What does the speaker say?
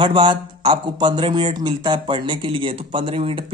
Third बात, आपको 15 minute मिलता है पढ़ने के लिए, तो 15 मिनट।